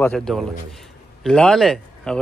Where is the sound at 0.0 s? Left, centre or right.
Centre.